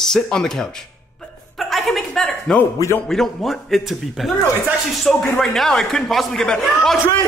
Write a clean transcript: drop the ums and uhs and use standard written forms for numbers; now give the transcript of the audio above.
Sit on the couch. But I can make it better. No, we don't want it to be better. No, no, no, it's actually so good right now. It couldn't possibly get better. No. Audrey!